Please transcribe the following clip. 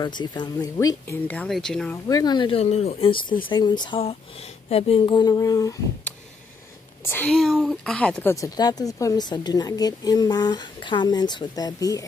Royalty family, we in Dollar General. We're gonna do a little instant savings haul that been going around town. I had to go to the doctor's appointment, so do not get in my comments with that BS.